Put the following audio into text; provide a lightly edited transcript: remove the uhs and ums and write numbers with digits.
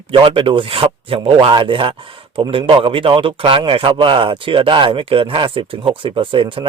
ย้อนไปดูสิครับ อย่างเมื่อวานเนี่ยฮะผมถึงบอกกับพี่น้องทุกครั้งนะครับว่าเชื่อได้ไม่เกิน 50-60%ฉะนั้น